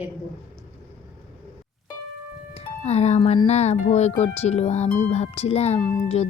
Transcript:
দেখবো। আর আমার না ভয় করছিল, আমি ভাবছিলাম যদি।